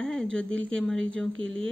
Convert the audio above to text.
है जो दिल के मरीजों के लिए।